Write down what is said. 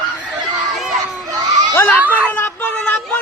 ও লাফ মারো, লাফ মারো, লাফ মারো।